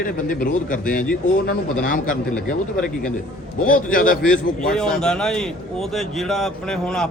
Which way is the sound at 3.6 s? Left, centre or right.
Left.